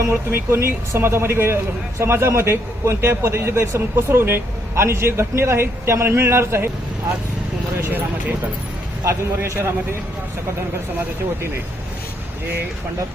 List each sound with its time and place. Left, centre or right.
0.1 s a man's voice: right
7.8 s speech: right
9.0 s a man's voice: right